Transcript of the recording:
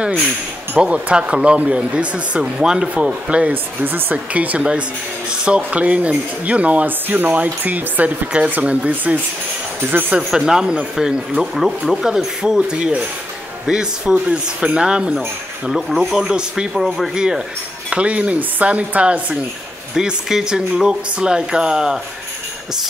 In Bogota, Colombia, and this is a wonderful place. This is a kitchen that is so clean, and you know, as you know, I teach certification, and this is a phenomenal thing. Look, look, look at the food here. This food is phenomenal. And look, look all those people over here cleaning, sanitizing. This kitchen looks like a